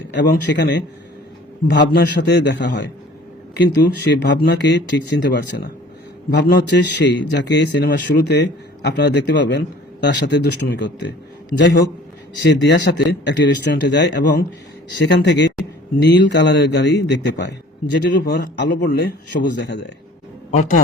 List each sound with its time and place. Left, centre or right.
0.1 s a man's voice: left
20.5 s a man's voice: left